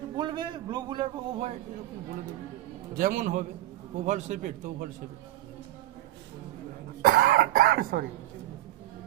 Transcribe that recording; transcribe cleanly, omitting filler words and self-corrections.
বলবে গ্লোবুলার বা ওভয়েড, এরকম বলে দেবে, যেমন হবে। ওভাল শেপেড তো oval shaped, sorry.